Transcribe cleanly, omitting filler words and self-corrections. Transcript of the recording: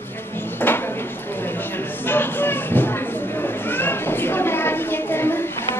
Bychom rádi dětem.